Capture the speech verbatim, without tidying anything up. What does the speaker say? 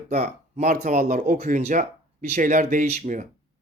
Da Martavallar okuyunca bir şeyler değişmiyor.